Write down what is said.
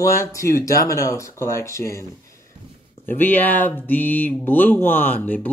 On to Dominoes collection. We have the blue one. The